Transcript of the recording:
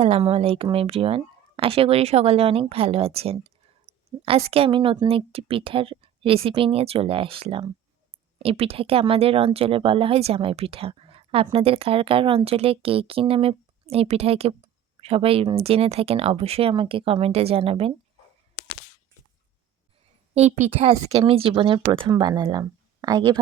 আসসালামু আলাইকুম এভরিওয়ান, আশা করি সকলে অনেক ভালো আছেন। আজকে আমি নতুন একটি পিঠার রেসিপি নিয়ে চলে আসলাম। এই পিঠাকে আমাদের অঞ্চলে বলা হয় জামাই পিঠা। আপনাদের কার কার অঞ্চলে কে কী নামে এই পিঠাকে সবাই জেনে থাকেন অবশ্যই আমাকে কমেন্টে জানাবেন। এই পিঠা আজকে আমি জীবনের প্রথম বানালাম। আগে।